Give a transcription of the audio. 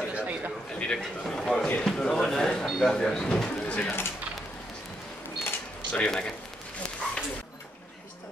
El directo también. Gracias. Zorionak, eh?